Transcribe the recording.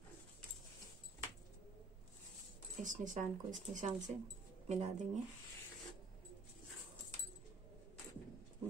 इस निशान को इस निशान से मिला देंगे।